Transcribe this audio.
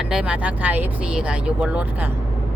ได้มาทักทาย FC ค่ะ อยู่บนรถค่ะ